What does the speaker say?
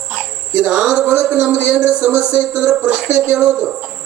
ಇದಾದ ಬಳಿಕ ನಮ್ದು ಏನ್ರ ಸಮಸ್ಯೆ ಇತ್ತಂದ್ರೆ ಪ್ರಶ್ನೆ ಕೇಳೋದು.